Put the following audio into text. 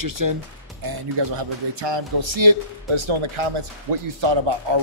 Richardson, and you guys will have a great time. Go see it. Let us know in the comments what you thought about our